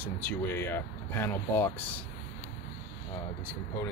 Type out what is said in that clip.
Into a panel box. These components.